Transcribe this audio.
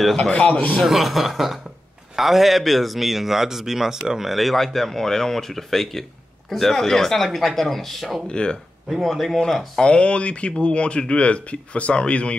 A collared shirt. I've had business meetings and I just be myself, man. They like that more. They don't want you to fake it. Cause it's not like we like that on the show. Yeah. They want us. Only people who want you to do that is for some reason when you